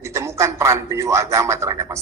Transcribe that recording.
Ditemukan peran penyuluh agama terhadap